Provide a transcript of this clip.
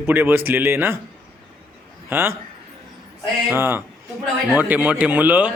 पुढे बसलेले ना. हां हां, मोठे मोठे मुलं.